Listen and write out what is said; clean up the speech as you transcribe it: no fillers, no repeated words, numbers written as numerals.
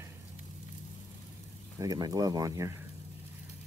I get my glove on here.